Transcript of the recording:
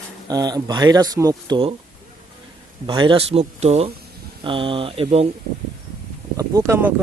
Virus মুক্ত এবং পোকামাকড়।